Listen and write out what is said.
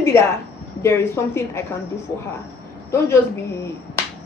Be that there is something I can do for her. Don't just be.